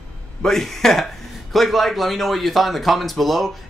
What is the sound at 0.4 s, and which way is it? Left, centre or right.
Speech, centre.